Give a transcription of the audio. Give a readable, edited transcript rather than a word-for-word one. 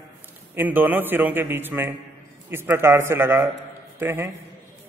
इन दोनों सिरों के बीच में इस प्रकार से लगाते हैं।